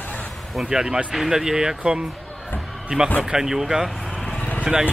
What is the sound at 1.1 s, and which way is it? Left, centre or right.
Speech, centre.